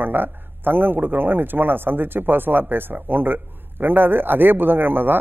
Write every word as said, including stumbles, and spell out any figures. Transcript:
வேண்டாம். தங்கம் கொடுக்குறவங்க நிச்சயமாக நான் சந்தித்து பர்சனலாக பேசுகிறேன். ஒன்று. ரெண்டாவது, அதே புதன்கிழமை தான்.